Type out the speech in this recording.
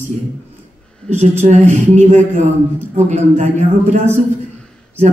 Życzę miłego oglądania obrazów.